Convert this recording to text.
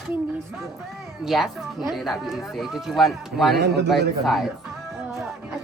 Between these two. Yes, can do that be easy. Did you want one or both sides? I